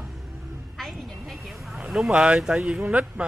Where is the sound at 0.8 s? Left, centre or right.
Centre.